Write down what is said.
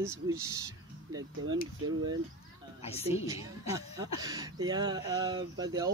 Which like they went very well. I see. Yeah, but they are.